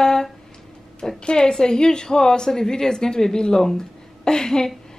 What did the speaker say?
Okay, it's a huge haul, so the video is going to be a bit long.